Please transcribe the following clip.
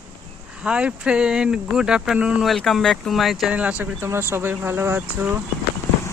Hi friend, good afternoon, welcome back to my channel. আশা করি তোমরা সবাই ভালো আছো।